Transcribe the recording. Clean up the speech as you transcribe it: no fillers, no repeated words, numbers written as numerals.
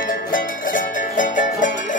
(no speech)